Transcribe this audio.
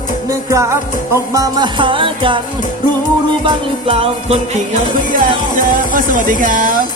นะครับ ออกมามาหากัน รู้รู้บ้างหรือเปล่า คนที่เหงาก็อยากเจอโอ้ยสวัสดีครับ